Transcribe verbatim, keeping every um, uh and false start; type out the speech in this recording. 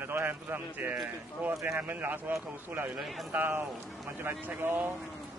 都还不是他们捡，过后他们拿出要投诉了，有人有看到，我们就来 check 咯。